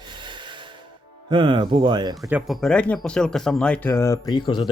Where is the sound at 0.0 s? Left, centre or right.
Centre.